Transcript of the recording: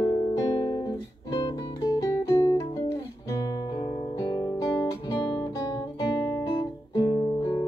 (no speech)